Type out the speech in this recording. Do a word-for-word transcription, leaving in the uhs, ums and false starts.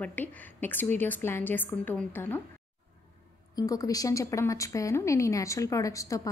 బట్టి next videos plan చేసుకుంటూ ఉంటాను. ఇంకొక విషయం చెప్పడం మర్చిపోయాను, నేను ఈ న్యాచురల్ ప్రోడక్ట్స్తో.